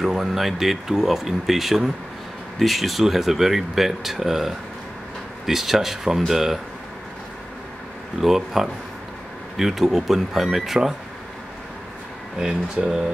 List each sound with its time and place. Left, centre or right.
0.0 s speech: centre
8.2 s speech: centre
12.4 s speech: centre